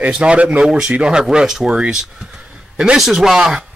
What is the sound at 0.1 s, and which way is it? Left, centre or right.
Speech, right.